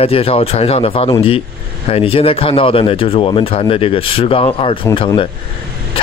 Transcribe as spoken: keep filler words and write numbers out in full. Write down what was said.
来介绍船上的发动机。哎，你现在看到的呢，就是我们船的这个十缸二冲程的。